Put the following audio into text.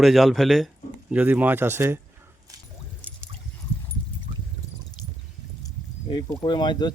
জাল ফেলে যদি মাছ আসে। এই পুকুরে মাছ।